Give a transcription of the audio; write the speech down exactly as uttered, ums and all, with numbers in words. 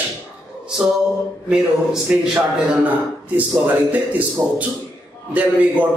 So మీరు screen shot ఏదన్నా తీసుకోగలిగితే తీసుకోవచ్చు. Then we go.